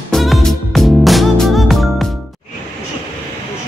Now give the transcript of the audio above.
Kusut.